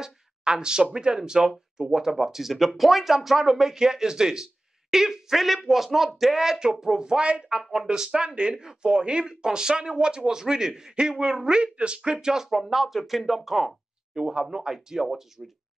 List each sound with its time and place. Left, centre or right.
0.0 s a sound: centre
0.9 s speech: right
12.4 s speech: centre